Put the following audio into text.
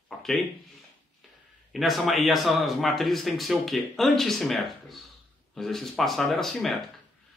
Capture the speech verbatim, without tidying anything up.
Ok? E, nessa, e essas matrizes têm que ser o quê? Antissimétricas. No exercício passado era simétrica.